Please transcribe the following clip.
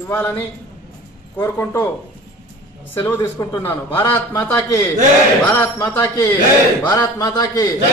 ఇవ్వాలని కోరుకుంటూ సెలవు తీసుకుంటున్నాను. భారత్ మాతాకి, భారత్ మాతాకి, భారత్ మాతాకి.